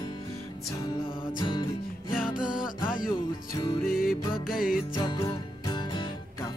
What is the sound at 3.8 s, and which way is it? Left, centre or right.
Music, left.